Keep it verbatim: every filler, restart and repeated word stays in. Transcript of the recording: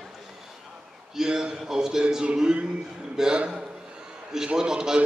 Hier auf der Insel Rügen in Bergen. Ich wollte noch drei